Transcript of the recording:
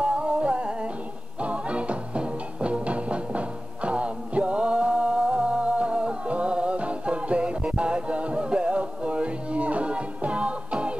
Alright. I'm your dog, baby, I done fell for you.